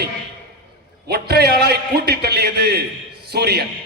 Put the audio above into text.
ஒற்றையாளாய் கூட்டி தள்ளியது சூரியன்.